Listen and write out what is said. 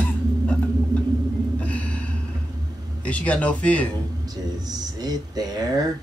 Yeah, she got no fear. Don't just sit there.